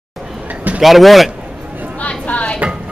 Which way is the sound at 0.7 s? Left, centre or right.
Centre.